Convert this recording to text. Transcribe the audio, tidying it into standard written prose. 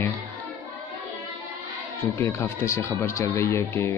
हैं, चूँकि एक हफ्ते से ख़बर चल रही है कि।